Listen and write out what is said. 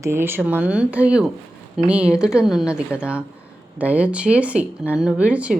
దేశమంతయు నీ ఎదుటనున్నది కదా, దయచేసి నన్ను విడిచి.